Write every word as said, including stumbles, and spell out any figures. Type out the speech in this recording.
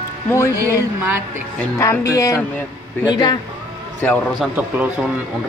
Muy bien. El martes. En martes También. También. Fíjate, Mira. Se ahorró Santo Claus un, un